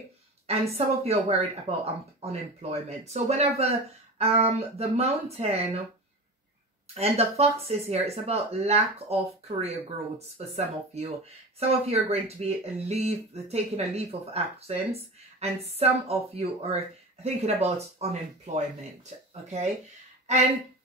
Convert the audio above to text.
And some of you are worried about unemployment. So whenever the mountain and the fox is here, it's about lack of career growth for some of you. Some of you are going to be taking a leave of absence, and some of you are thinking about unemployment, okay? And